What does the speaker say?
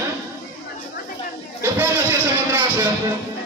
Upama sia sa madrasa,